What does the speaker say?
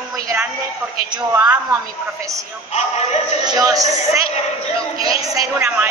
Muy grande porque yo amo a mi profesión. Yo sé lo que es ser una maestra.